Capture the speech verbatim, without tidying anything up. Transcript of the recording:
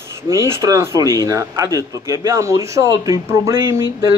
Ministro Azzolina ha detto che abbiamo risolto i problemi del